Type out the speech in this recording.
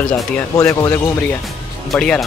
जाती है। वो देखो, वो देखो घूम रही है, बढ़िया रहा।